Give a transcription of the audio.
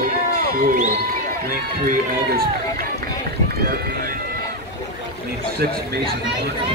Sewell. Lane 3, August Barkline. Lane 6, Mason Hunt.